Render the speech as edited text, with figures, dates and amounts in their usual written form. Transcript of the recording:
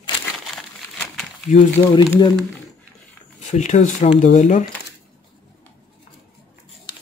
Use the original filters from the Valor.